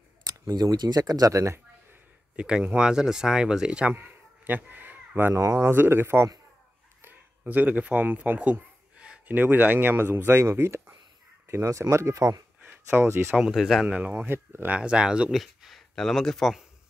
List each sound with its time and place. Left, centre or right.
0.3 s speech: right
2.3 s speech: centre
3.9 s a sound: right
5.3 s speech: right
5.7 s speech: right
7.0 s a sound: right
9.3 s speech: right
11.4 s speech: right
12.6 s speech: right
13.4 s speech: centre
13.8 s speech: right
14.2 s speech: right
14.7 s speech: centre
15.3 s speech: centre